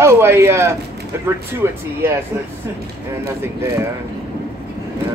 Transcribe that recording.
Oh, a gratuity, yes. That's nothing there.